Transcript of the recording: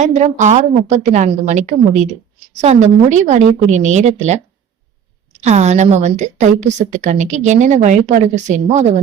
சாயந்தரம் 6:34 மணிக்கு முடியுது. ஸோ அந்த முடிவடையக்கூடிய நேரத்துல நம்ம வந்து தைப்பூசத்துக்கு அன்னைக்கு என்னென்ன வழிபாடுகள் செய்யணுமோ அதை.